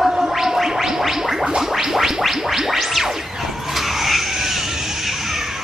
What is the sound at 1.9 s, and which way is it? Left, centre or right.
Music, centre.